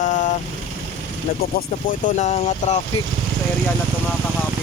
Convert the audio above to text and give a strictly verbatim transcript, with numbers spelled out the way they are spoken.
Uh, nagko-cause na po ito ng uh, traffic sa area na ito, mga kahabi.